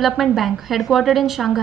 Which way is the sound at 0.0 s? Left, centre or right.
Centre.